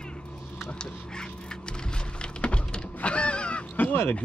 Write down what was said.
What a